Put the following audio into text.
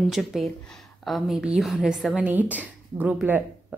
கொஞ்சம் பேர், மேபி ஒரு 7-8 குரூப்பில்.